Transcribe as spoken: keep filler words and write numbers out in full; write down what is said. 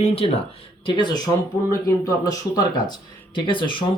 Print না, ঠিক আছে, সম্পূর্ণ কিন্তু আপনার সুতার কাজ, ঠিক আছে।